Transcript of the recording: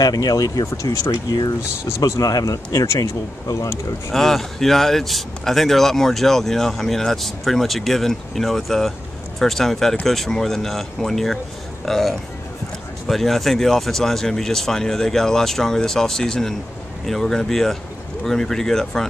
Having Elliott here for 2 straight years, as opposed to not having an interchangeable O-line coach? I think they're a lot more gelled. I mean, that's pretty much a given. With the first time we've had a coach for more than 1 year. But I think the offensive line is going to be just fine. They got a lot stronger this offseason, and we're going to be pretty good up front.